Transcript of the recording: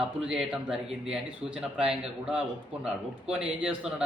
అప్పులు చేయటం జరిగింది అని సూచనప్రాయంగా కూడా ఒప్పుకున్నాడు. ఒప్పుకొని ఏం చేస్తున్నాడు?